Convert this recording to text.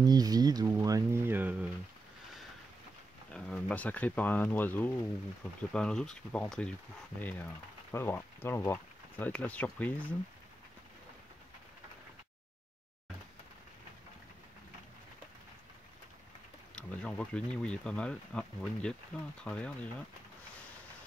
Nid vide ou un nid massacré par un oiseau, ou enfin peut-être pas un oiseau parce qu'il peut pas rentrer du coup, mais enfin, voilà, nous allons voir, ça va être la surprise. Ah bah déjà on voit que le nid, oui, il est pas mal. Ah, on voit une guêpe à travers déjà.